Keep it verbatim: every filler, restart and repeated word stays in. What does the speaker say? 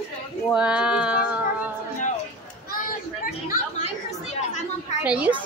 Wow. Um, not mine personally, because I'm on private. Can you